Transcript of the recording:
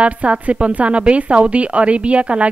795, Saudi अरेबियाका लागि।